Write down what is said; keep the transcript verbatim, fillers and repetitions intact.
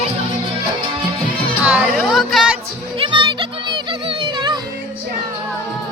আরো কাজ। এমা, এটা তুলি, এটা তুলি, দাঁড়াও।